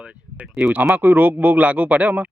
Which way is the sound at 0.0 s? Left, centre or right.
Right.